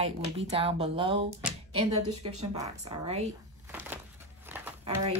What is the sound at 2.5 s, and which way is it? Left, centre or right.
Speech, centre.